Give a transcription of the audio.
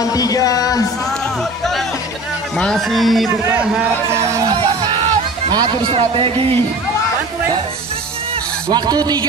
3 masih bertahan. Atur strategi. Waktu 3.